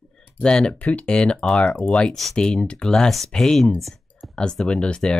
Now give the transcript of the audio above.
Then put in our white stained glass panes as the windows there.